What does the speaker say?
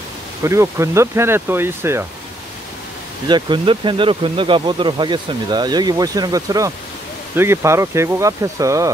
그리고 건너편에 또 있어요. 이제 건너편으로 건너가 보도록 하겠습니다. 여기 보시는 것처럼 여기 바로 계곡 앞에서.